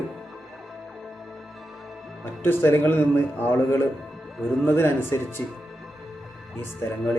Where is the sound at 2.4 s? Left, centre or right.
Left.